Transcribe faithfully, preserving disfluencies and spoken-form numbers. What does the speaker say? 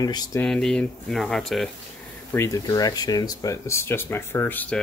Understanding, and I'll have to read the directions, but this is just my first uh,